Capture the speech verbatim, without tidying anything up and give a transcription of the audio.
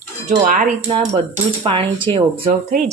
જો આ રીતના બધું જ પાણી છે ઓબ્ઝર્વ થઈ.